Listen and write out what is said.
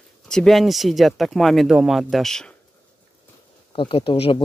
Тебя не съедят, так маме дома отдашь. Как это уже было.